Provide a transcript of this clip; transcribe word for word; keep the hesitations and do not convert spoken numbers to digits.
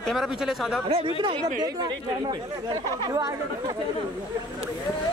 Camera पीछे ले शादाब। अरे रुक ना, इधर देख ना। तू आगे।